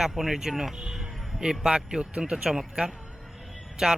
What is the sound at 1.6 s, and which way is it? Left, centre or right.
Speech, right.